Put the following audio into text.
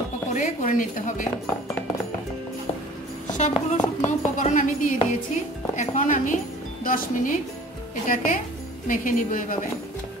অল্প করে করে নিতে হবে। সবগুলো শুকনো উপকরণ আমি দিয়ে দিয়েছি। এখন আমি 10 মিনিট এটাকে মেখে নিব এভাবে।